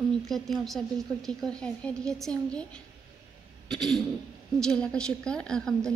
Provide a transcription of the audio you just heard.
उम्मीद करती हूँ आप सब बिल्कुल ठीक और खैर खैरियत से होंगे। जी अल्लाह का शुक्र। अल्हम्दुलिल्लाह।